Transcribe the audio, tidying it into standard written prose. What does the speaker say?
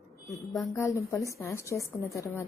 బంగాళదుంపలు స్మాష్ చేసుకున్న తర్వాత.